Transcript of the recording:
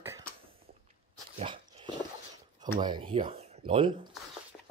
Ja, was haben wir denn hier? LOL.